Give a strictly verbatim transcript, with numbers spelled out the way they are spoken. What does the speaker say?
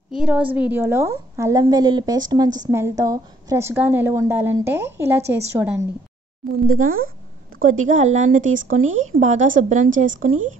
ఈరోజు వీడియోలో అల్లం వెల్లుల్లి పేస్ట్ మంచి స్మెల్తో ఫ్రెష్గా నిలువ ఉండాలంటే ఇలా చేసి చూడండి. ముందుగా కొద్దిగా అల్లాన్ని తీసుకొని బాగా శుభ్రం చేసుకుని.